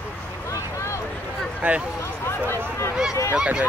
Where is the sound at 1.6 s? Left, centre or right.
Right.